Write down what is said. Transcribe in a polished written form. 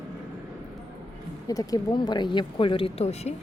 І такі бомбери є в кольорі тофі.